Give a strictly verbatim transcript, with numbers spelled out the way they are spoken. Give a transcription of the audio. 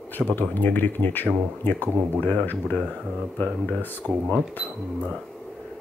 Třeba to někdy k něčemu někomu bude, až bude P M D zkoumat.